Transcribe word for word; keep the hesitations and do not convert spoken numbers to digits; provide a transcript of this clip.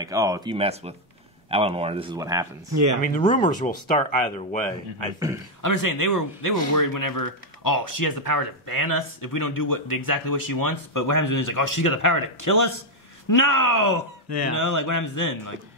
Like, oh, if you mess with Eleanor, this is what happens. Yeah. I mean, the rumors will start either way, I think. I'm just saying they were they were worried whenever, oh, she has the power to ban us if we don't do what exactly what she wants. But what happens when it's like, oh, she's got the power to kill us? No! Yeah. You know, like what happens then? Like.